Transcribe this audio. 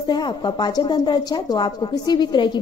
है, आपका पाचन तंत्र अच्छा है, तो आपको किसी भी तरह की।